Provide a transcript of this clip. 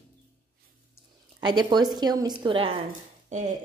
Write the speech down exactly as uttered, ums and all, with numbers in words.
Aí depois que eu misturar é,